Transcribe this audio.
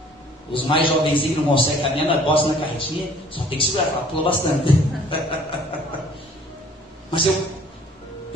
Os mais jovenzinhos que não conseguem caminhar, nós bota na carretinha, só tem que segurar, ela pula bastante. Mas eu